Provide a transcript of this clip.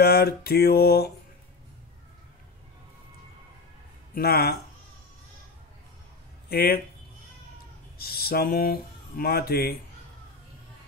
વિદ્યાર્થીઓના એક સમૂહમાંથી.